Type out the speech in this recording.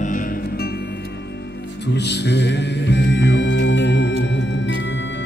두세요.